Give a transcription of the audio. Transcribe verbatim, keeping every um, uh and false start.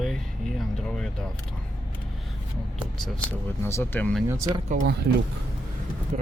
І Android Auto. От тут це все видно. Затемнення дзеркала, люк.